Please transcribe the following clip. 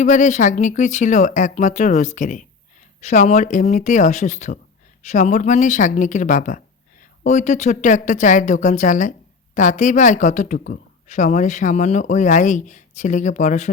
পরিবারে সাগ্নিকই ছিল একমাত্র রোজগেরে। সমর এমনিতেই অসুস্থ। সমর মানে সাগ্নিকের বাবা। ওই তো ছোট্ট একটা চায়ের দোকান চালায়, তাতেই বা আয় কতটুকু। সমরের সামান্য ওই আয়েই ছেলেকে পড়াশোনা।